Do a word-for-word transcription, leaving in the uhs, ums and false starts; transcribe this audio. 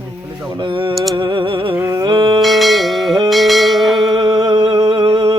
પણ.